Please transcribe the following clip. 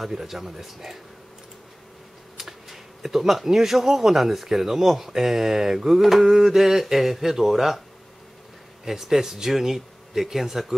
ビラ邪魔ですね。入手方法なんですけれども、Google で、Fedora、スペース12で検索。